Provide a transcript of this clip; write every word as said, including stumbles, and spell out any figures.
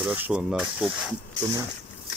Хорошо натоптано.